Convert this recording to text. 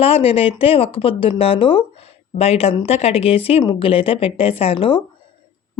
నేనైతే ఒక్క పొద్దున్నాను. బయటంతా కడిగేసి ముగ్గులైతే పెట్టేశాను.